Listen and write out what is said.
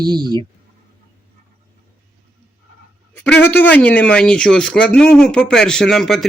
Її. В приготуванні немає нічого складного. По-перше, нам потрібно